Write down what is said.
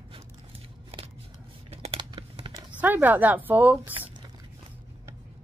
Sorry about that, folks.